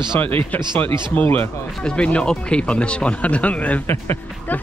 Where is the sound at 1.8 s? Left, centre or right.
Left.